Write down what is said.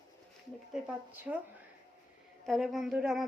দেখতে পাচ্ছ? তাহলে বন্ধুরা আমার।